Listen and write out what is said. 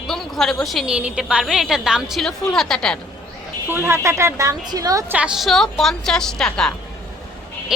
একদম ঘরে বসে নিয়ে নিতে পারবেন। এটার দাম ছিল ফুল হাতাটার দাম ছিল 450 টাকা।